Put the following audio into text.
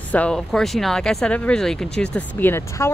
So of course, you know, like I said originally, you can choose to be in a tower.